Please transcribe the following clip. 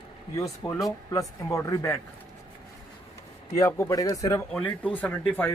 US Polo plus embroidery back, ये आपको पड़ेगा सिर्फ ओनली 275।